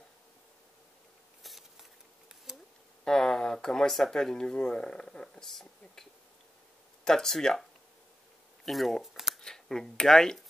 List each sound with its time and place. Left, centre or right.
1.4 s a sound: centre
3.1 s speech: centre
7.1 s speech: centre
8.6 s speech: centre
9.4 s speech: centre